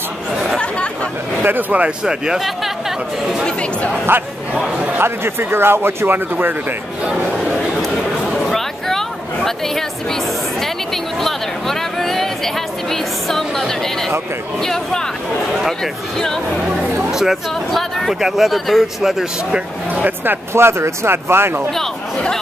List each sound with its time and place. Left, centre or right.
1.4 s speech: right
2.0 s speech: centre
4.1 s speech: right
7.5 s a sound: centre
14.6 s speech: centre
17.0 s speech: centre
19.9 s speech: right
20.5 s speech: right
21.7 s chatter: centre